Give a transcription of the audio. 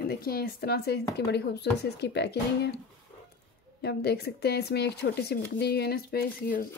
देखिए इस तरह से इसकी बड़ी खूबसूरत सी इसकी पैकेजिंग है, आप देख सकते हैं। इसमें एक छोटी सी बुक दी हुई है ना, इस पर।